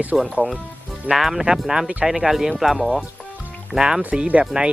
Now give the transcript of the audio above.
ส่วนของน้ำนะครับ น้ำที่ใช้ในการเลี้ยงปลาหมอ น้ำสีแบบไหน